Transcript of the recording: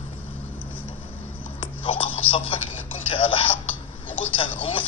اوقف بصفك انك كنت على حق وقلت أنا أمي.